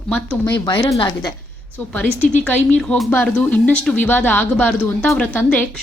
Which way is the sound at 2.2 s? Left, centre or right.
Left.